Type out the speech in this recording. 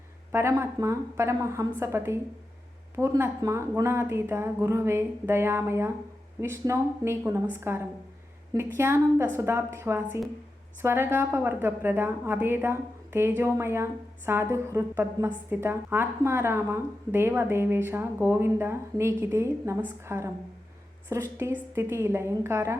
పరమాత్మ పరమహంసపతి పూర్ణాత్మ గుణాతీత గురువే దయామయ విష్ణు నీకు నమస్కారం. నిత్యానంద సుధాబ్ధివాసి స్వర్గాపవర్గప్రద అభేద తేజోమయ సాధుహృత్పద్మస్థిత ఆత్మారామ దేవదేవేశ గోవింద నీకిదే నమస్కారం. సృష్టి స్థితి లయంకార.